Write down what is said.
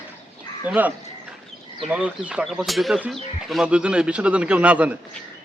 তোমরা তোমাদের কিছু টাকা পয়সা দিতেছি, তোমরা দুজনে এই বিষয়টা যেন কেউ না জানে।